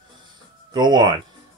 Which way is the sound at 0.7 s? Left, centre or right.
Centre.